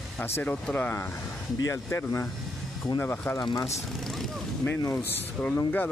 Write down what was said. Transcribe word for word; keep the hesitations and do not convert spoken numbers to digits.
Hacer otra vía alterna con una bajada más menos prolongada.